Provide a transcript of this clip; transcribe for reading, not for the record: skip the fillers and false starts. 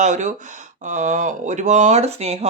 ഒരുപാട് സ്നേഹം.